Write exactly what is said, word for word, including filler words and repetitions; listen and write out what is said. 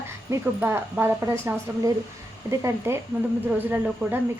మీకు బా బాధపడాల్సిన అవసరం లేదు. ఎందుకంటే ముందు ముందు రోజులలో కూడా మీకు.